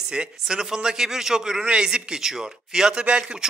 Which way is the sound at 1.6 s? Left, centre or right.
Right.